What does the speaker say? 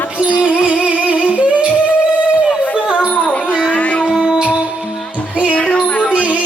พี่ เฝ้ายืนดู ให้รู้ดี